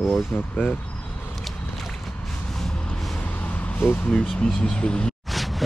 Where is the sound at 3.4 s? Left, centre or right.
Left.